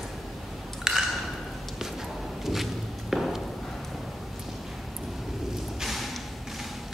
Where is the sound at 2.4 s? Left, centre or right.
Centre.